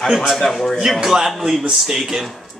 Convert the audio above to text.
I don't have that worry at You're all. gladly mistaken.